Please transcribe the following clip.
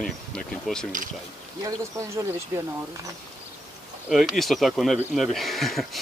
Nekim posebnim detaljima. Je li gospodin Žuljević bio naoružan? Isto tako ne bi.